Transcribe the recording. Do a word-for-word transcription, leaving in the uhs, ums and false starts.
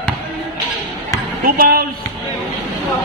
Two fouls.